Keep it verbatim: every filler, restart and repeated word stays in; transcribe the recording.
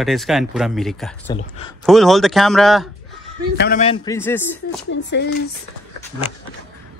Cottage का and पूरा मिरिक का। चलो, full hold the camera, cameraman princess. Princess.